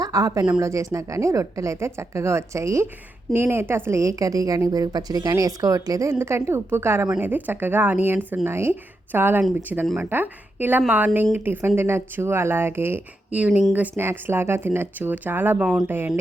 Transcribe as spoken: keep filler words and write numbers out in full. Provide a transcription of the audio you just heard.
ఆ పెనంలో చేసినా కానీ రొట్టెలు అయితే చక్కగా వచ్చాయి. నేనైతే అసలు ఏ కర్రీ కానీ పెరుగు పచ్చడి కానీ వేసుకోవట్లేదు, ఎందుకంటే ఉప్పు కారం అనేది చక్కగా ఆనియన్స్ ఉన్నాయి, చాలా అనిపించింది అనమాట. ఇలా మార్నింగ్ టిఫిన్ తినచ్చు, అలాగే ఈవినింగ్ స్నాక్స్ లాగా తినచ్చు, చాలా బాగుంటాయండి.